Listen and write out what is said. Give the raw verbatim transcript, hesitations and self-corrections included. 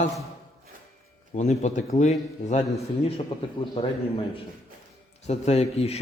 Вони потекли, задні сильніше потекли, передні менше. Все це, який ще.